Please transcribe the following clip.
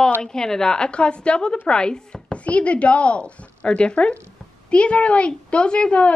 In Canada. It costs double the price. See, the dolls are different. These are like, those are the